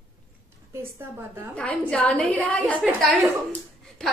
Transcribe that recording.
पेस्ता बादाम। टाइम जा नहीं रहा है या फिर टाइम।